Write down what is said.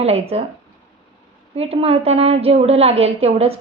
घालायचं. पीठ मळताना जेवढं लागेल तेवढंच.